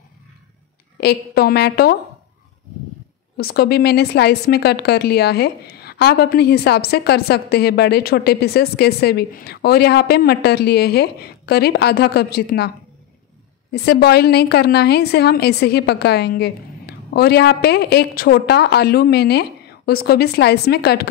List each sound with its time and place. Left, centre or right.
1.0 s a woman's voice: left
3.3 s a woman's voice: left